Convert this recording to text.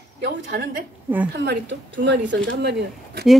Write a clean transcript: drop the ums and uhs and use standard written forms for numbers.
여우 자는데? 응. 한 마리 또? 두 마리 있었는데 한 마리는.